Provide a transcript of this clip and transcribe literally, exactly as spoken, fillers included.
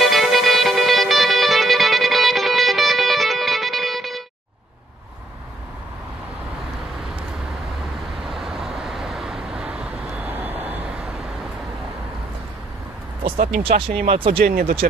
W ostatnim czasie niemal codziennie docieram.